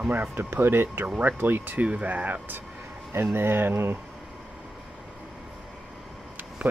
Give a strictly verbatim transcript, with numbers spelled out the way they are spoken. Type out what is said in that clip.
I'm gonna have to put it directly to that and then put